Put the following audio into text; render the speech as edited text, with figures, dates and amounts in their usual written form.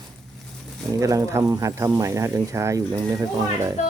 อันนี้กำลังทำหัดทำใหม่นะครับยังช้าอยู่ยังไม่ค่อยคล่องเท่าไหร่